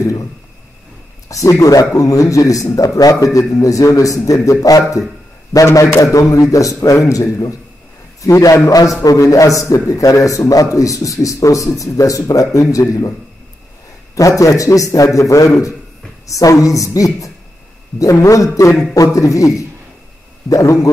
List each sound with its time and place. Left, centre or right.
0.0 s speech: left
1.3 s a man's voice: left
14.1 s a man's voice: left